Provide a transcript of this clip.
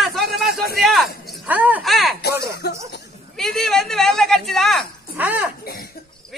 சொல்ற மாதிரி சொல்றியா? சொல்றேன். விதி வந்து வேலை கட்சிதான்.